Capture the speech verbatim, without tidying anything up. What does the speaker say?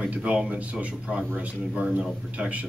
Development, social progress, and environmental protection.